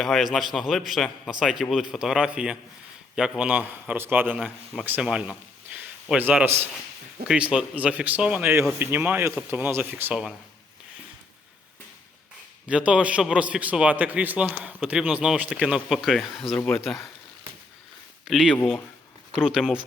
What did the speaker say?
Лягає значно глибше. На сайті будуть фотографії, як воно розкладене максимально. Ось зараз крісло зафіксоване, я його піднімаю, тобто воно зафіксоване. Для того, щоб розфіксувати крісло, потрібно знову ж таки навпаки зробити. Ліву крутимо в